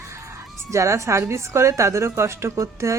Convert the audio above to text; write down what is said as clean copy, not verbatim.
যারা সার্ভিস করে তাদেরও কষ্ট করতে হয়।